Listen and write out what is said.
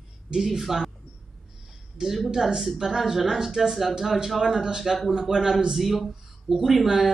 Ndiri farmer. Ndiri kutarisa pana zvana achitarisira kuti tichawana tasvika kuona kuwana ruzivo rwokurima.